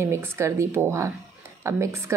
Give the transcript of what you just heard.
Mix कर दी पोहा। अब mix कर।